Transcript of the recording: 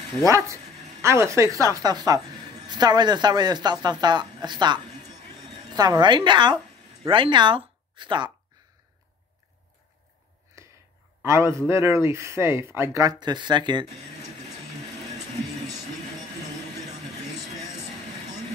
What? I was safe. Stop, stop, stop. Stop right there, stop right there, stop, stop, stop, stop. Stop right now. Right now. Stop. I was literally safe. I got to second.